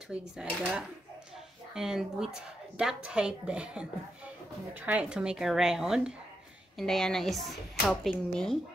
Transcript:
Twigs I got, and we duct tape them. And we try to make a round, and Diana is helping me.